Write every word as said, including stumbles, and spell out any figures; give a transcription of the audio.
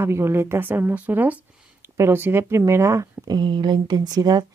Violetas, hermosuras, pero sí de primera eh, la intensidad.